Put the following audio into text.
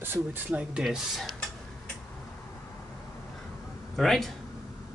So it's like this. All right.